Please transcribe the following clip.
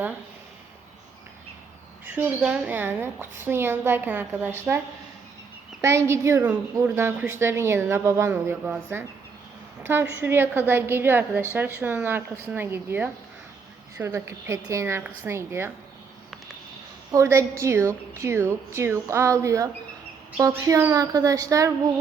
Şuradan yani kutusunun yanındayken arkadaşlar ben gidiyorum buradan kuşların yanına, babam oluyor bazen. Tam şuraya kadar geliyor arkadaşlar. Şunun arkasına gidiyor. Şuradaki peteğin arkasına gidiyor. Orada ciyuk ciyuk ciyuk ağlıyor. Bakıyorum arkadaşlar bu.